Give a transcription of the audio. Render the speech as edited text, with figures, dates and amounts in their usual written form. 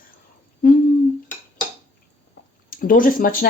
Дуже смачне.